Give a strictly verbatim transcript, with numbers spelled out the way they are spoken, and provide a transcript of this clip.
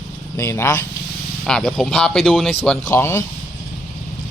นี่นะ อ่าเดี๋ยวผมพาไปดูในส่วนของ